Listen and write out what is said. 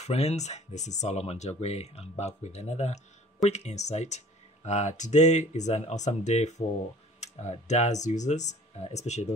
Friends, this is Solomon Jagwe. I'm back with another quick insight. Today is an awesome day for DAS users, especially those